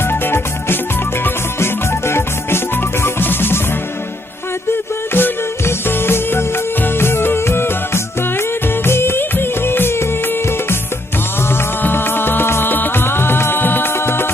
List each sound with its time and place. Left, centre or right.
0.0 s music: left
5.1 s music: left